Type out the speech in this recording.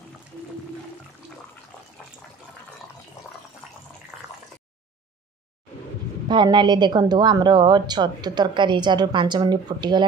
Finally ଦେଖନ୍ତୁ, ଆମର ଛତୁ ତରକାରୀ 4ରୁ 5 ମିନିଟ୍ ଫୁଟିଗଲା।